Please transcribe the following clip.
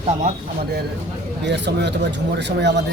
তামাক আমাদের বিয়ের সময় অথবা ঝুমুরের সময় আমাদের।